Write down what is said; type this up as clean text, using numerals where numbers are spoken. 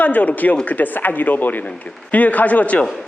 순간적으로 기억을 그때 싹 잃어버리는 게. 이해 가시겠죠?